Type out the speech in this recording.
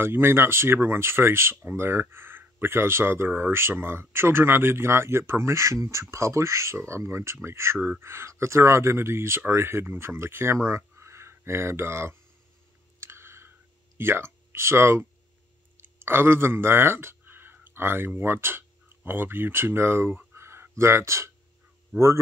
You may not see everyone's face on there because there are some children I did not get permission to publish, so I'm going to make sure that their identities are hidden from the camera. And yeah, so other than that, I want all of you to know that we're